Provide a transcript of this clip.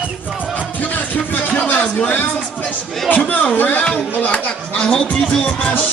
Come on, come on, come on, round. Come on, round. I hope you doing my.